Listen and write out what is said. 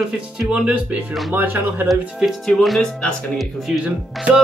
52 Wonders, but if you're on my channel, head over to 52 Wonders. That's going to get confusing. So